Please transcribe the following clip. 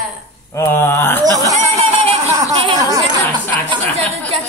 Wah. Jatuh.